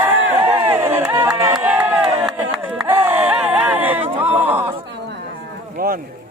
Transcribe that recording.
Lon.